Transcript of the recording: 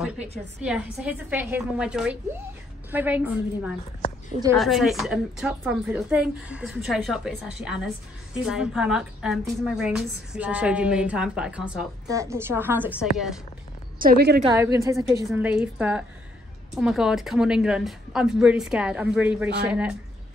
Quick pictures. Yeah, so here's the fit, here's more my jewellery. My rings. Oh, let me do mine. Rings. Top from Pretty Little Thing, this from Trade Shop, but it's actually Anna's. These are from Primark. These are my rings, which I showed you a million times, but I can't stop. That literally, our hands look so good. So we're gonna go, we're gonna take some pictures and leave, but oh my god, come on England. I'm really scared. I'm really, really shitting it.